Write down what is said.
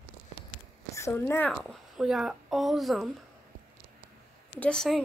So now we got all of them. Just saying.